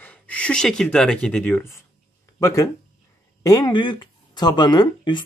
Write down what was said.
Şu şekilde hareket ediyoruz. Bakın, en büyük tabanın üst